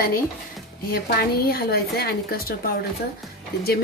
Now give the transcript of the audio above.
आणि हे पाणीही हलवायचं आहे आणि कस्टर्ड पावडरचं जे.